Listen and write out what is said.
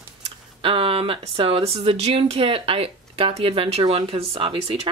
So this is the June kit. I got the adventure one because obviously